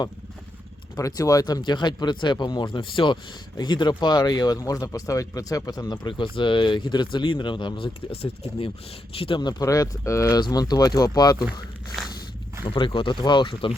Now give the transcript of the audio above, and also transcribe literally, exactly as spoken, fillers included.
Працювати там, тягати прицепа можна, все, гідропари є, от можна поставити прицепа, там, наприклад, з гідроциліндром, там, з з відкидним, чи там наперед е, змонтувати лопату, наприклад, отвал, що там.